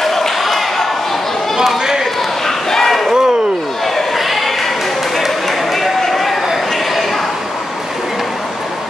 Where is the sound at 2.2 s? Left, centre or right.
Centre.